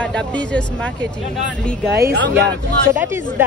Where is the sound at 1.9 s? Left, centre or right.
Right.